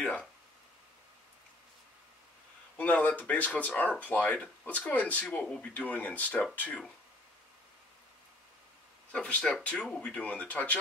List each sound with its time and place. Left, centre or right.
0.0 s speech: centre
2.8 s speech: centre
9.1 s speech: centre